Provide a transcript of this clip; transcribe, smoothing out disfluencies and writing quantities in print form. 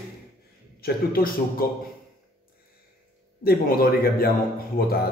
C'è tutto il succo dei pomodori che abbiamo vuotato.